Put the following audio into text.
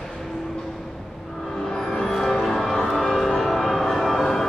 (no speech)